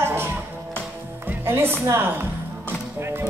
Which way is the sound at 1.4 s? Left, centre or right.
Right.